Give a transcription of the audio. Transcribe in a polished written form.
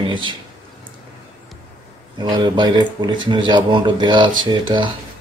নিয়েছি। এবারে বাইরে পলিথিনের যে আবরণটা দেওয়া আছে এটা।